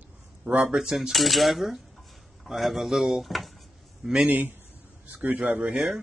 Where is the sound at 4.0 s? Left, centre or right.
Centre.